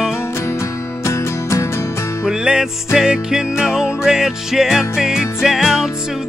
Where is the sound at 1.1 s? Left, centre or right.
Left.